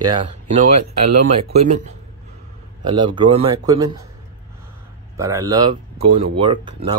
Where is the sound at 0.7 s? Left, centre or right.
Right.